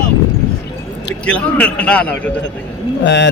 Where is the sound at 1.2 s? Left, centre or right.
Centre.